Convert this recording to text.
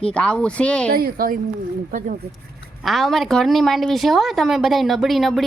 કંઈક આવું છે. આ અમારે ઘરની માંડવી છે હો, તમે બધા નબળી નબળી.